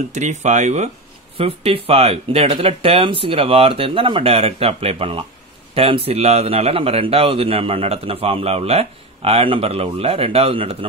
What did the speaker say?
35 55. இந்த இடத்துல டேர்ம்ஸ்ங்கிற வார்த்தை இருந்தால் நம்ம டைரக்டாக அப்ளை பண்ணலாம். டேர்ம்ஸ் இல்லாததுனால நம்ம ரெண்டாவது நம்ம நடத்தின ஃபார்முலா உள்ள ஆட் நம்பரில் உள்ள ரெண்டாவது நடத்தின.